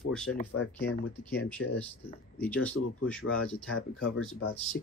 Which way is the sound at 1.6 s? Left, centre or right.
Left.